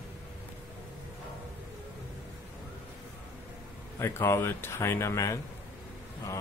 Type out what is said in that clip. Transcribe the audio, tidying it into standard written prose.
I call it Hyena Man.